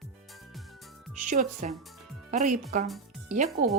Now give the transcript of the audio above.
Що це? Рибка. Якого